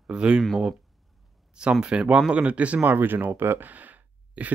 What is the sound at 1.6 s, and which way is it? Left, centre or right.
Speech, centre.